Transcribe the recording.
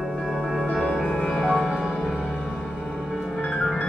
(no speech)